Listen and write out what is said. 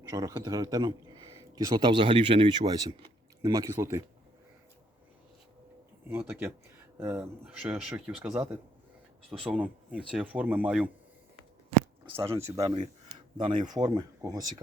Що характерно, кислота взагалі вже не відчувається. Нема кислоти. Ну, таке. Що я ще хотів сказати стосовно цієї форми, маю саджанці даної форми, кого цікавить.